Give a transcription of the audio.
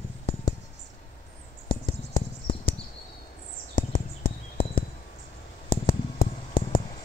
(no speech)